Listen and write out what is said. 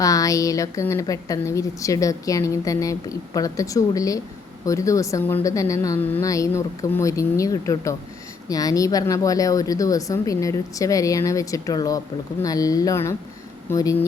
പായയിലൊക്കെ ഇങ്ങനെ പെട്ടെന്ന് വിരിച്ചിടുകയൊക്കെ ആണെങ്കിൽ തന്നെ ഇപ്പോഴത്തെ ചൂടിൽ ഒരു ദിവസം കൊണ്ട് തന്നെ നന്നായി നുറുക്ക് മൊരിഞ്ഞ് കിട്ടും കേട്ടോ. ഞാൻ ഈ പറഞ്ഞ പോലെ ഒരു ദിവസം പിന്നെ ഒരു ഉച്ച വരെയാണ് വെച്ചിട്ടുള്ളൂ. അപ്പോഴേക്കും നല്ലോണം മൊരിഞ്ഞ്.